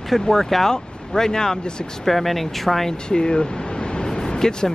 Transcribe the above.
Could work out. Right now I'm just experimenting, trying to get some